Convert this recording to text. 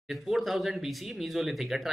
Is 4000 BC Mesolithic, a